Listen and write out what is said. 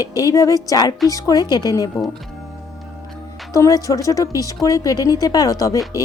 এইভাবে 4 পিস করে কেটে নেব। তোমরা ছোট ছোট পিস করে কেটে নিতে পারো, তবে।